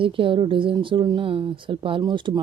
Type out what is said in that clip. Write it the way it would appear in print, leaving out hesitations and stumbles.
ಅದಕ್ಕೆ ಅವರು ಡಿಸೈನ್ಸ್ಗಳನ್ನ ಸ್ವಲ್ಪ ಆಲ್ಮೋಸ್ಟ್.